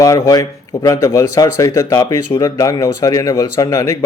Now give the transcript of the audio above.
હોય. ઉપરાંત વલસાડ સહિત તાપી, સુરત, ડાંગ, નવસારી અને વલસાડના અનેક.